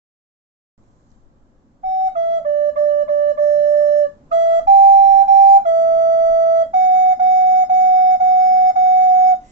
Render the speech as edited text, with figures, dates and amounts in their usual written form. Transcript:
(no speech)